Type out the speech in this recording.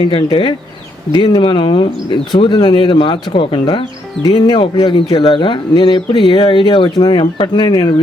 ఏంటంటే దీన్ని మనం సూదిని అనేది మార్చుకోకుండా దీన్నే ఉపయోగించేలాగా నేను ఎప్పుడు ఏ ఐడియా వచ్చినా వెంటనే నేను.